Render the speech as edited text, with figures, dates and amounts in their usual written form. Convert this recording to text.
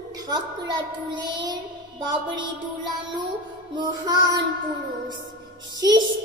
ঠাকরা টুলের বাবরি দুলানো মহান পুরুষ।